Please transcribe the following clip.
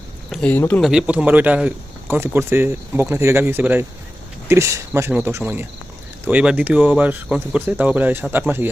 এই নতুন গাভী প্রথমবার ওইটা কনসেপ্ট করছে, বকনা থেকে গাভী হয়েছে প্রায় 30 মাসের মতো সময় নিয়ে। তো এবার দ্বিতীয়বার কনসেপ্ট করছে, তাও প্রায় 7-8 মাসে গিয়ে।